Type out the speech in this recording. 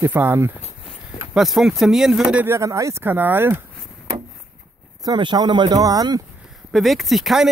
Gefahren. Was funktionieren würde, wäre ein Eiskanal. So, wir schauen mal da an. Bewegt sich keine